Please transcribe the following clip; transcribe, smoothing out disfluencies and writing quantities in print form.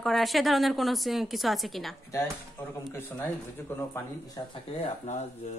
করা, সে ধরনের কোনো কিছু আছে কিনা? এটা ওরকম কিছু নাই। যদি কোনো পানি ইসা থাকে আপনার।